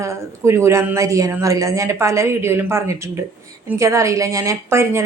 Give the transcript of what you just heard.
കുരുകുരാന്ന് അരിയാനൊന്നും അറിയില്ല. അത് ഞാൻ എന്റെ പല വീഡിയോയിലും പറഞ്ഞിട്ടുണ്ട്. എനിക്കതറിയില്ല. ഞാൻ എപ്പോൾ അരിഞ്ഞാലും.